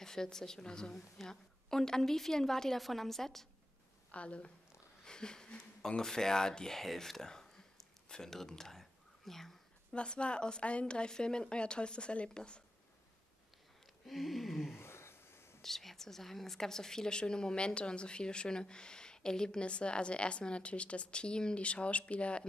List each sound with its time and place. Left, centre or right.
0.0 s a woman's voice: centre
4.1 s speech: left
5.0 s speech: centre
9.9 s a woman's voice: left
14.0 s a sound: centre
14.8 s a sound: left
15.6 s a woman's voice: centre; by 22.5 s left